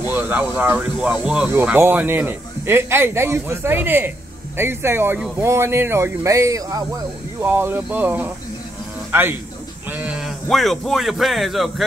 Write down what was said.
Was. I was already who I was. You were born in it. Hey, they used to say that. They used to say, are you born in it or you made? What, you all above, huh? Hey, man, Will, pull your pants up, cuz.